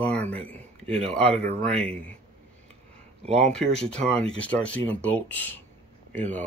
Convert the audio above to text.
Environment, out of the rain. Long periods of time, you can start seeing the bolts.